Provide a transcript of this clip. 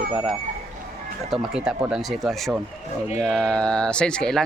Para ato makita pod ang sitwasyon. Og since kailangan.